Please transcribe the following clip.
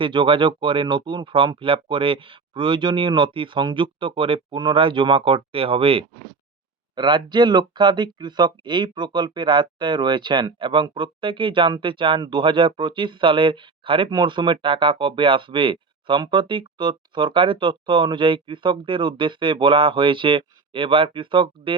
যোগাযোগ করে নতুন form fill up করে প্রয়োজনীয় নথি সংযুক্ত করে পুনরায় জমা করতে হবে। রাজ্যের লক্ষাধিক কৃষক এই প্রকল্পের আওতায় রয়েছেন এবং প্রত্যেকেই জানতে চান 2025 সালের খারিফ মরশুমের টাকা কবে আসবে। সাম্প্রতিক সরকারি তথ্য অনুযায়ী কৃষকদের উদ্দেশ্যে বলা হয়েছে, এবার কৃষকদের।